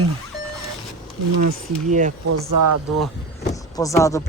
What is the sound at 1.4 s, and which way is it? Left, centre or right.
Speech, right.